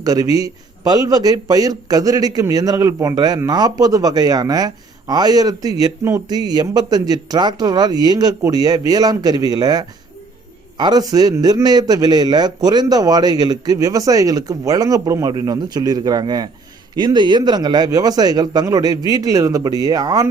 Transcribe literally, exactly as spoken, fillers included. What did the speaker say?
கருவி, பல்வகை பயிர் கதிரடிக்கும் இயந்திரங்கள் போன்ற நாற்பது வகையான ஆயிரத்தி எட்நூற்றி எண்பத்தஞ்சு டிராக்டரால் இயங்கக்கூடிய வேளாண் கருவிகளை அரசு நிர்ணயித்த விலையில் குறைந்த வாடகைகளுக்கு விவசாயிகளுக்கு வழங்கப்படும் அப்படின்னு வந்து சொல்லியிருக்கிறாங்க. இந்த இயந்திரங்களை விவசாயிகள் தங்களுடைய வீட்டில் இருந்தபடியே ஆன்.